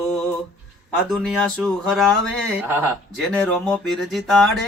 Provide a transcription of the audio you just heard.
આ દુનિયા શું હરાવે, જેને રોમો પીર જીતાડે.